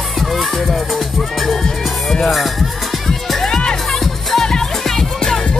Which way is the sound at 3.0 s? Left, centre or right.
Centre.